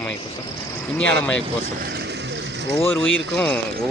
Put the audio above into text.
மய கோஷம், விஞ்ஞானமய கோஷம். ஒவ்வொரு உயிருக்கும்.